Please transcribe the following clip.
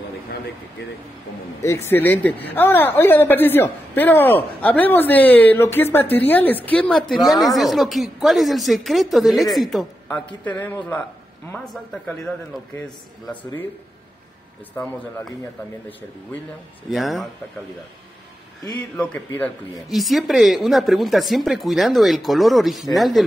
Dejarle que quede como nuevo. Excelente. Ahora, oiga, don Patricio, pero hablemos de lo que es materiales. ¿Qué materiales es lo que, cuál es el secreto del éxito? Aquí tenemos la más alta calidad en lo que es Glasurit. Estamos en la línea también de Sherwin Williams, alta calidad. Y lo que pida el cliente. Y siempre, una pregunta, siempre cuidando el color original del